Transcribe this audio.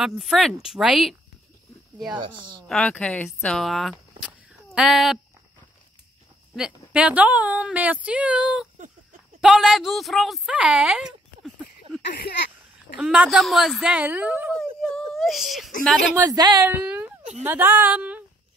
I'm French, right? Yeah. Yes. Okay, so, pardon, monsieur. Parlez-vous français? Mademoiselle. Mademoiselle. Madame.